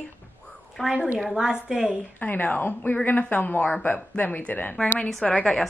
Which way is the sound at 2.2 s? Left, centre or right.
Left.